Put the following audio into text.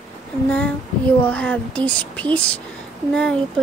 And now you will have this piece. Now you place.